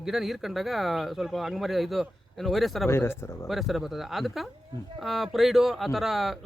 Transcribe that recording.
ಗಿಡ ನೀರು ಕಂಡಾಗ ಸ್ವಲ್ಪ ಅಂಗಮಾರಿ ಇದು ಏನು ವೈರಸ್ ಥರ ಬರ್ತದೆ. ವೈರಸ್ ಥರ. ವೈರಸ್ ಥರ ಬರ್ತದೆ. ಅದಕ್ಕೆ ಪ್ರೈಡು ಆ ಥರ.